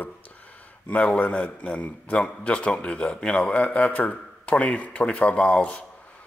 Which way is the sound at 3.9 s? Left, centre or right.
Left.